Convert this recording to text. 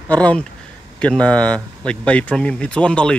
Around, you can like buy it from him. It's $1.